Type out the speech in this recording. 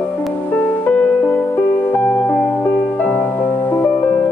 (no speech)